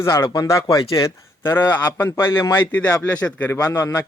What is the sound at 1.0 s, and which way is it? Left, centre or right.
Speech, left.